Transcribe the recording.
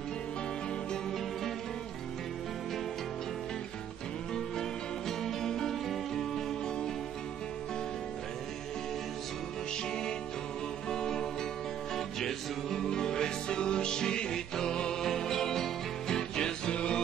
Resuscitò, Gesù resuscitò, Gesù.